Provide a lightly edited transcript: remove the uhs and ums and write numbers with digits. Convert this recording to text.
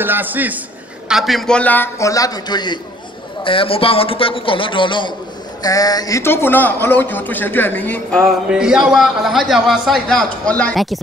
Abdulaziz Abímbọ́lá Ọládùnjoyè, mo bá wọn dúpẹ́ púpọ̀ lọ́dọ̀ Ọlọ́run. Èyí tó kù náà, Ọlọ́run jò tó ṣẹ́jú ẹ̀mí yín. Àmín. Ìyá wa Alhaja wa Saidat Ọlá. Thank you.